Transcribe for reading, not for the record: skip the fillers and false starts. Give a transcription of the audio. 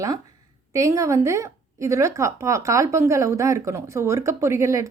தேங்காய் வந்து இதில் கால் பங்கு அளவு தான் இருக்கணும். ஸோ ஒரு கப் பொரிகடலை.